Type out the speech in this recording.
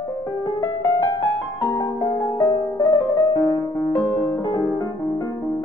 (no speech)